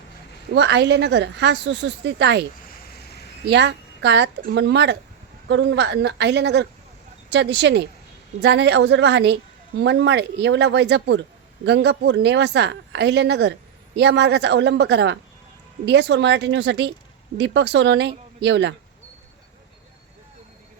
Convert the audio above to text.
व अहिल्यानगर हा सुस्थितीत आहे. या काळात मनमाडकडून अहिल्यानगरच्या दिशेने जाणारी अवजड वाहने मनमाड, येवला, वैजापूर, गंगापूर, नेवासा, अहिल्यानगर या मार्गाचा अवलंब करावा. DS4 Marathi न्यूजसाठी दीपक सोनवणे, येवला.